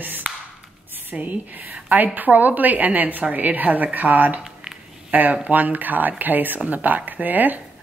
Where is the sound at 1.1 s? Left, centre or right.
Right.